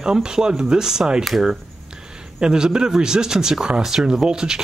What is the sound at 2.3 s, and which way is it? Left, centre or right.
Speech, centre.